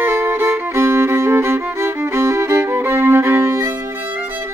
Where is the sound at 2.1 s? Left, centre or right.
Right.